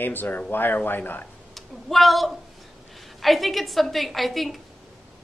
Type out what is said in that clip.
Or why or why not? Well, I think it's something, I think.